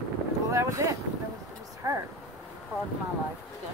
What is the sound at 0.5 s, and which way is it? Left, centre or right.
Boat, right.